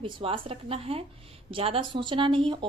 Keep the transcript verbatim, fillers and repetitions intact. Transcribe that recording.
विश्वास रखना है, ज़्यादा सोचना नहीं है।